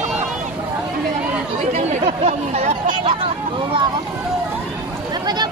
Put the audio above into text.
Wait lang, Baba ako.